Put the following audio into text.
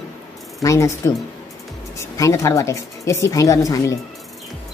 Minus 2. Find the third vertex. Yo C find गर्नु छ हामीले।